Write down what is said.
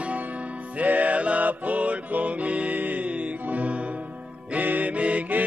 Se ela for comigo e me